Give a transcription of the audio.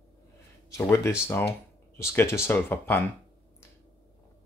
So with this now, just get yourself a pan.